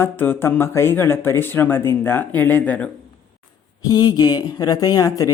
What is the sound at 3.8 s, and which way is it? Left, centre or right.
Speech, left.